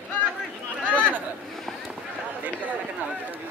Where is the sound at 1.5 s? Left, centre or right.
Centre.